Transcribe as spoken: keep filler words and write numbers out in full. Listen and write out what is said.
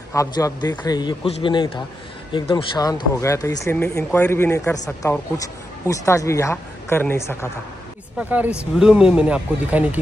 आप जो आप देख रहे हैं ये कुछ भी नहीं था, एकदम शांत हो गया था, इसलिए मैं इंक्वायरी भी नहीं कर सकता और कुछ पूछताछ भी यहाँ कर नहीं सका था। इस प्रकार इस वीडियो में मैंने आपको दिखाने की।